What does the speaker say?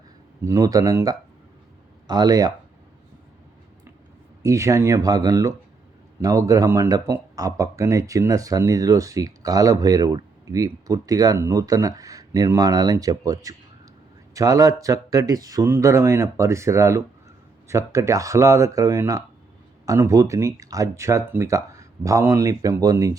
నూతనంగా ఆలయ ఈశాన్య భాగంలో నవగ్రహ మండపం, ఆ పక్కనే చిన్న సన్నిధిలో శ్రీ కాలభైరవుడు. ఇవి పూర్తిగా నూతన నిర్మాణాలని చెప్పవచ్చు. చాలా చక్కటి సుందరమైన పరిసరాలు, చక్కటి ఆహ్లాదకరమైన అనుభూతిని, ఆధ్యాత్మిక భావనల్ని పెంపొందించి.